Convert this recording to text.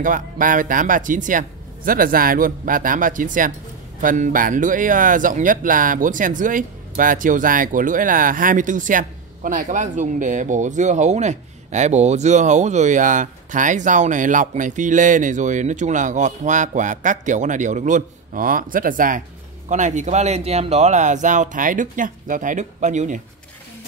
Các bạn, 38 39 cm, rất là dài luôn, 38 39 cm. Phần bản lưỡi rộng nhất là 4 cm rưỡi và chiều dài của lưỡi là 24 cm. Con này các bác dùng để bổ dưa hấu này. Đấy, bổ dưa hấu rồi thái rau này, lọc này, phi lê này, rồi nói chung là gọt hoa quả các kiểu con này đều được luôn. Đó, rất là dài. Con này thì các bác lên cho em đó là dao Thái Đức nhá. Dao Thái Đức bao nhiêu nhỉ?